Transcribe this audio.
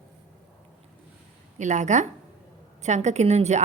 ఇలాగా చంక కింద నుంచి.